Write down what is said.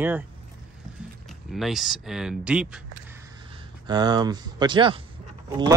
Here, nice and deep. But yeah,